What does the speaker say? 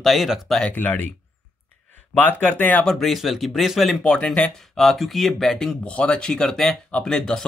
ये रखता है खिलाड़ी। बात करते हैं यहाँ पर ब्रेसवेल की। ब्रेसवेल इंपॉर्टेंट है क्योंकि ये बैटिंग बहुत अच्छी करते हैं, अपने 10